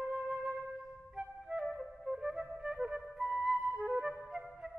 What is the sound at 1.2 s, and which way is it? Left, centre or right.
Flute, centre.